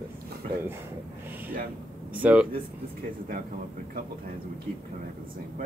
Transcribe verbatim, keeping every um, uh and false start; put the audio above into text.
Yeah. So this this case has now come up a couple times, and we keep coming back with the same question.